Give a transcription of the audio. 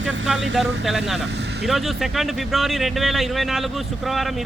Teachers colony, Dharur, Telangana. ఈరోజు 2 ఫిబ్రవరి 2024 శుక్రవారం.